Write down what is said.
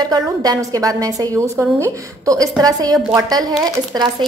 कर लूँ, then उसके बाद मैं इसे यूज़ करूँगी। तो इस तरह से ये बॉटल है, इस तरह से।